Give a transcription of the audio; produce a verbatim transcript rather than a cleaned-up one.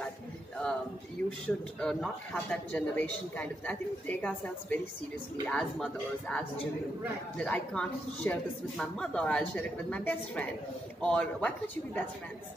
That um, you should uh, not have that generation kind of thing. I think we take ourselves very seriously as mothers, as children, Right. that I can't share this with my mother, I'll share it with my best friend. Or why can't you be best friends?